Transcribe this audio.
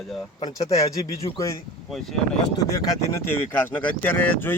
પણ છતાંય હજી બીજું કોઈ કોઈ છે નહીં. વસ્તુ દેખાતી નથી એવી ખાસ. નકર અત્યારે જોઈએ.